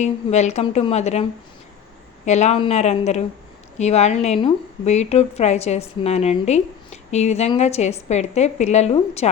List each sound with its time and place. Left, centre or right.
0.0 s a woman's voice: left